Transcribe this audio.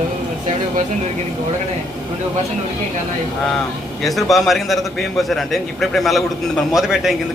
75% ఉడికింది, ఉడకనే 25% ఉడికి ఇంకా. ఎసురు బాగా మరిగిన తర్వాత బియ్యం పోసారంటే ఇప్పుడిప్పుడే మెల్ల ఉడుకుతుంది. మనం మూత పెట్టే ఇంకెందుకు.